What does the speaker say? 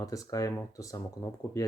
Натискаємо ту саму кнопку 5.